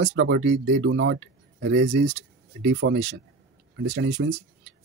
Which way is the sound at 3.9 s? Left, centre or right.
Right.